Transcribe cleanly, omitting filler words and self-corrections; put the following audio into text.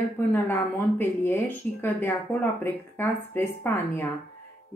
Până la Montpellier și că de acolo a plecat spre Spania.